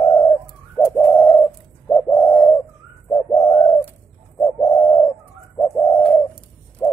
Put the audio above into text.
(no speech)